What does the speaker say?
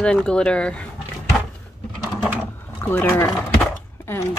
Then glitter, glitter, and